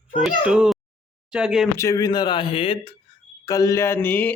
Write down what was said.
4 2. च्या गेमचे विनर आहेत कल्याणी.